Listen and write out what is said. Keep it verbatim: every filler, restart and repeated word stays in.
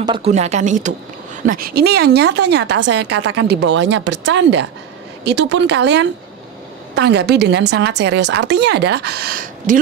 Mempergunakan itu. Nah, ini yang nyata-nyata saya katakan di bawahnya bercanda. Itu pun kalian tanggapi dengan sangat serius. Artinya adalah di